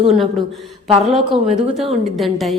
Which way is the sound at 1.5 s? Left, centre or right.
Centre.